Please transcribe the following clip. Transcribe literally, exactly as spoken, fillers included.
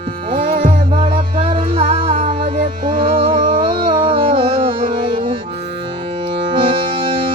એ બળકર ના વજે કોઈ.